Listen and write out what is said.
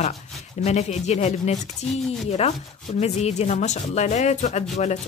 المنافع ديالها البنات كثيرة، والمزايا ديالها ما شاء الله لا تعد ولا.